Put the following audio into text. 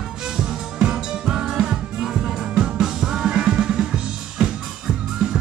(no speech)